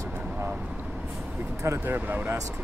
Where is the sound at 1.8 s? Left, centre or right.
Right.